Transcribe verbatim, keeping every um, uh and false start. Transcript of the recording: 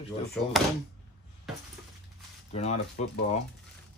You want to show them? Granada football.